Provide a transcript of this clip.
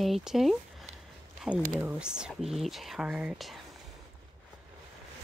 Hello, sweetheart.